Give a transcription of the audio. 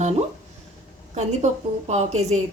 కందిపప్పు పావు కేజీ.